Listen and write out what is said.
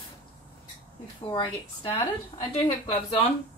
Before I get started, I do have gloves on.